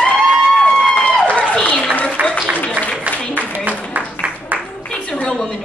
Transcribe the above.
14, number 14 judges. Thank you very much. Takes a real woman.